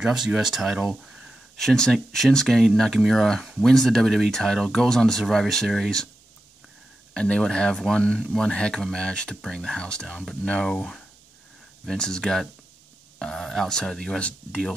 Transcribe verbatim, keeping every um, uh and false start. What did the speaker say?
Drops the U S title. Shinsuke, Shinsuke Nakamura wins the W W E title, goes on to Survivor Series, and they would have one, one heck of a match to bring the house down. But no, Vince has got uh, outside of the U S deal.